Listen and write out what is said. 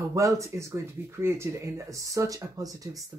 Wealth is going to be created in such a positive